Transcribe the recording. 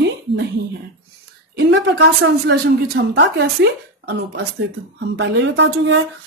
नहीं है। इनमें प्रकाश संश्लेषण की क्षमता कैसी? अनुपस्थित, हम पहले ही बता चुके हैं।